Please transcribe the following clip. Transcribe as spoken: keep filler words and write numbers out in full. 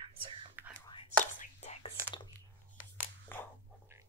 Answer. Otherwise, just like text me.